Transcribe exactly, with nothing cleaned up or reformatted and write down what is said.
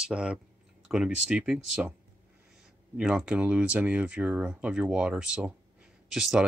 uh, gonna be steeping, so you're not gonna lose any of your, uh, of your water. So just thought